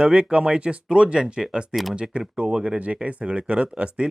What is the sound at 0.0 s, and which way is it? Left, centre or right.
Speech, right.